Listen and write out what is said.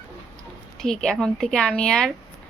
ঠিক এখন থেকে আমি আর।